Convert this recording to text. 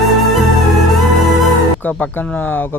ఒక పక్కన ఒక.